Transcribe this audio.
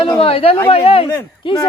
দেলু ভাই, দেলু ভাই, এই কি?